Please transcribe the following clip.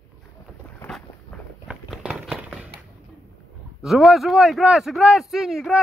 Живой, живой, играешь, играешь, синий, играешь.